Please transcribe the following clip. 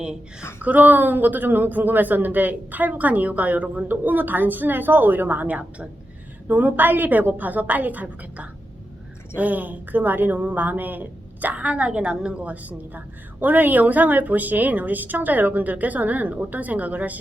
그런 것도 좀 너무 궁금했었는데 탈북한 이유가 여러분 너무 단순해서 오히려 마음이 아픈. 너무 빨리 배고파서 빨리 탈북했다. 그죠? 네, 그 말이 너무 마음에 짠하게 남는 것 같습니다. 오늘 이 영상을 보신 우리 시청자 여러분들께서는 어떤 생각을 하시?